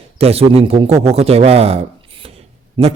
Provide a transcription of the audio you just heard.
แต่ส่วนหนึ่งผมก็พอเข้าใจว่า นัก